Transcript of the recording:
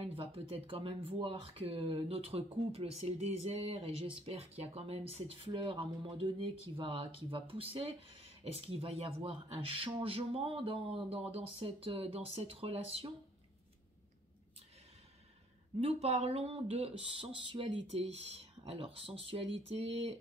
Va peut-être quand même voir que notre couple, c'est le désert et j'espère qu'il y a quand même cette fleur à un moment donné qui va pousser. Est-ce qu'il va y avoir un changement dans cette relation? Nous parlons de sensualité. Alors, sensualité,